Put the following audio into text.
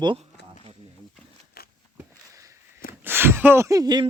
হিম।